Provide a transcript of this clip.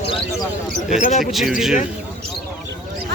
Etlik civciv.